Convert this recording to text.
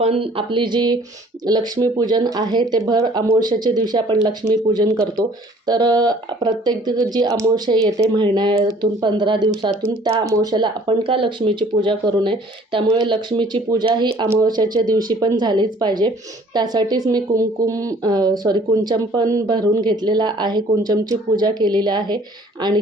पण आपली जी लक्ष्मीपूजन आहे ते भर अमावस्येच्या दिवशी आपण लक्ष्मीपूजन करतो. तर प्रत्येक जी अमावस्या येते महिन्यातून 15 दिवसातून, त्या अमावस्येला आपण का लक्ष्मीची पूजा करू नये? त्यामुळे लक्ष्मीची पूजा ही अमावस्येच्या दिवशी पण झालीच पाहिजे. त्यासाठीच मी कुंचम पण भरून घेतलेला आहे, कुंचमची पूजा केलेली आहे. आणि.